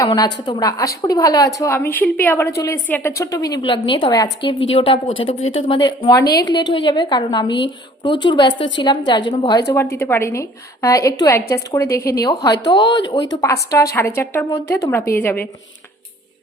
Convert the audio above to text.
কেমন আছো তোমরা? আশা করি ভালো আছো। আমি শিল্পী, আবারও চলে এসেছি একটা ছোট্ট মিনি ব্লগ নিয়ে। তবে আজকে ভিডিওটা পৌঁছাতে পৌঁছাতে তোমাদের অনেক লেট হয়ে যাবে, কারণ আমি প্রচুর ব্যস্ত ছিলাম, যার জন্য ভয়েস ওভার দিতে পারিনি। একটু অ্যাডজাস্ট করে দেখে নিও, হয়তো ওই তো 5টা 4:30টার মধ্যে তোমরা পেয়ে যাবে।